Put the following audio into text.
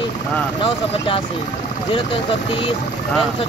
हाँ। 985 0330। हाँ।